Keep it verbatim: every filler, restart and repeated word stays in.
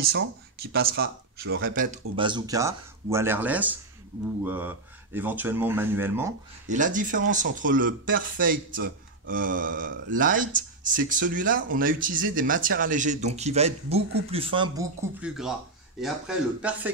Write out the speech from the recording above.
Qui passera, je le répète, au bazooka ou à l'airless ou euh, éventuellement manuellement. Et la différence entre le Perfect euh, Light, c'est que celui-là, on a utilisé des matières allégées, donc il va être beaucoup plus fin, beaucoup plus gras. Et après, le Perfect